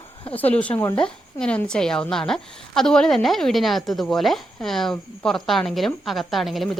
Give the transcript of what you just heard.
Solution കൊണ്ട് ഇങ്ങനെ ഒന്ന് ചെയ്യാവുന്നതാണ്. അതുപോലെ തന്നെ വീടിനകത്ത് ഇതുപോലെ പുറത്താണെങ്കിലും അകത്താണെങ്കിലും.